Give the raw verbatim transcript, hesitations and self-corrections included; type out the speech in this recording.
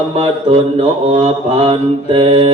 มัตุโน ภันเต